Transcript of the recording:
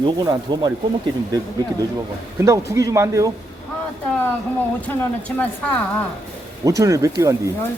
요거는 한 두 마리 꺼먹게 좀 몇 개 넣어줘봐봐. 근다고 두 개 주면 안 돼요? 아따, 그러면 5,000원어치만 사. 5,000원에 몇 개 간디?